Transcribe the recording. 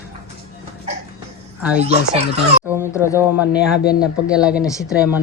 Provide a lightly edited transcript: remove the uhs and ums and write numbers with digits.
આવી ગયા છે બધા. તો મિત્રો, જો અમારે નેહાબેન ને પગે લાગીને સીતરાઈમાં.